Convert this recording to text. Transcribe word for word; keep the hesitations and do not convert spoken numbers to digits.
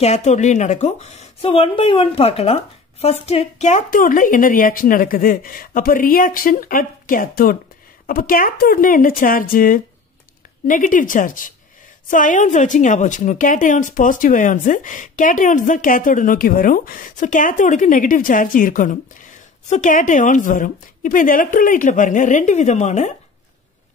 கேத்தோட்லேயும் நடக்கும். So one by one பார்க்கலாம். First கேத்தோடில் என்ன ரியாக்ஷன் நடக்குது? அப்போ reaction at cathode. அப்போ கேத்தோட்னா என்ன charge? Negative charge. So அயான்ஸை வச்சு ஞாபகம் வச்சுக்கணும். Cations positive ions, cations தான் கேத்தோடு நோக்கி வரும். ஸோ கேத்தோடுக்கு நெகட்டிவ் சார்ஜ் இருக்கணும். ஸோ கேட்டயான்ஸ் வரும். இப்போ இந்த எலக்ட்ரோலைட்டில் பாருங்க, ரெண்டு விதமான